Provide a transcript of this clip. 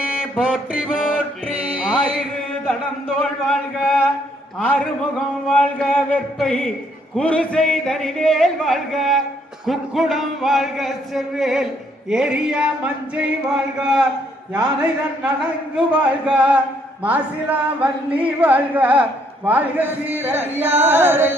போற்றி போற்றி. ஆயிரு தடந்தோள் வாழ்க, ஆறுமுகம் வாழ்க, வெற்பை குருசை தனிவேல் வாழ்க, குக்குடம் வாழ்க, செவ்வேல் எரிய மஞ்சை வாழ்க, யானை தன் நனங்கு வாழ்க, மாசிலா வள்ளி வாழ்க, வாழ்க சீரடியார்.